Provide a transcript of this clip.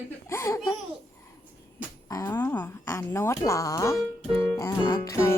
อ๋ออ่านโน้ตเหรอ โอเค